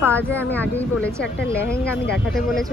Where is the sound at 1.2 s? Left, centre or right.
Left.